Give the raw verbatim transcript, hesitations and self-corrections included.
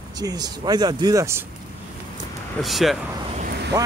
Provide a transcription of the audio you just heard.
Jeez, why did I do this? This shit. Why?